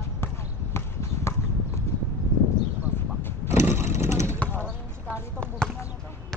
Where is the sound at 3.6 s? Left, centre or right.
Right.